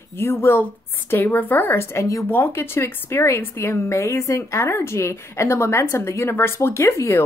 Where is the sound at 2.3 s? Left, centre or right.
Left.